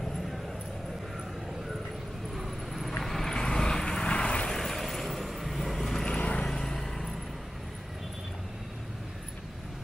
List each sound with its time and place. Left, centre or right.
2.3 s vehicle: centre; by 4.6 s left
4.6 s vehicle: centre
6.0 s vehicle: left
6.5 s vehicle: centre